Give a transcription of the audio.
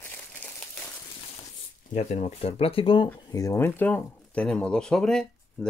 Ya tenemos quitado el plástico y de momento tenemos dos sobres.